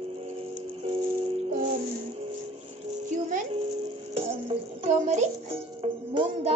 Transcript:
Cumin, turmeric, moong.